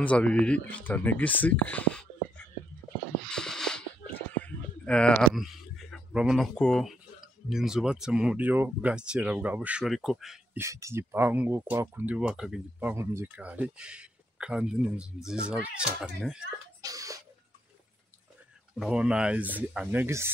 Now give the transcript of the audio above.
Ibibanza bibiri, ifite anegisi, urabona ko ni inzu yubatse mu buryo bwa kera bwa bushu, ariko ifite igipangu kwa kundi bubakaga igipangu mu gikari, kandi ni inzu nziza cyane. Urabona izi anegisi.